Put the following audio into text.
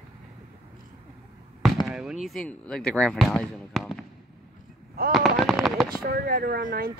Alright, when do you think like the grand finale is gonna come? Oh, I mean, it started at around 9.